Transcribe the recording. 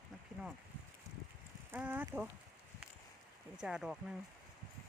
นะพี่น้อง โถ นี่จ้าดอกหนึ่ง